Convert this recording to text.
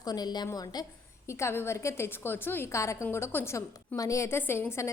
కొని వెళ్ళాము అంటే ఇక అవి వరకే తెచ్చుకోవచ్చు. ఈ కారకం కూడా కొంచెం మనీ అయితే సేవింగ్స్ అనేది.